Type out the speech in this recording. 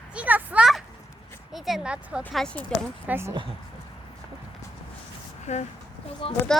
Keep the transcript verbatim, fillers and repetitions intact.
찍었어? 이제 나 저 다시 줘. 다시. 응. 묻어.